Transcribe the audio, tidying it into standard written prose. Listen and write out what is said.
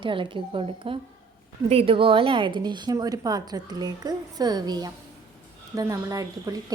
ഇളക്കി കൊടുക്കുക. ഇത് ഇതുപോലെ ആയതിനു ശേഷം ഒരു പാത്രത്തിലേക്ക് സെർവ് ചെയ്യാം. ഇത് നമ്മൾ അടിപൊളി.